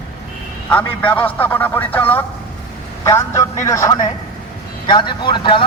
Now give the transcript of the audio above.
আমি ব্যবস্থাপনা পরিচালক যানজট নিরসনে গাজীপুর জেলা।